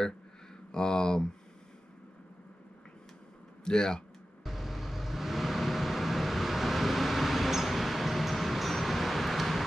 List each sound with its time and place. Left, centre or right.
0.7 s speech: centre
3.6 s speech: centre
4.5 s vehicle: centre